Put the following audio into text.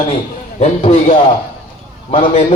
ఎంపీగా మనం.